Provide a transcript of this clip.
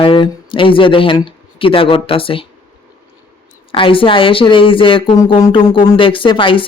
আর এই যে দেখেন কিতা করতাছে, আইসে আয়েসের এই যে কুমকুম টুমকুম দেখছে পাইছে।